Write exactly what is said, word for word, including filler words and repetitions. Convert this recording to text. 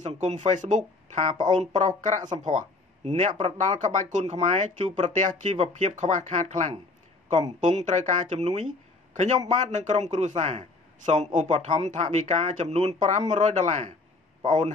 សង្គម Facebook ថាប្អូនប្រុសក្រាក់សម្ផស្សអ្នកប្រដាល់ក្បាច់គុនខ្មែរជួបប្រទះជីវភាពខ្វះខាតខ្លាំងកំពុងត្រូវការជំនួយខ្ញុំបាទនិងក្រុមគ្រួសារសូមឧបត្ថម្ភថវិកាចំនួនប្រាំរយដុល្លារប្អូន។